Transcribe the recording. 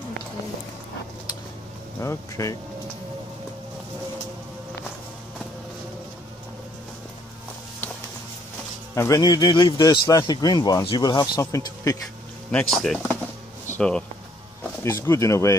Okay. And when you do leave the slightly green ones, you will have something to pick next day. So it's good in a way.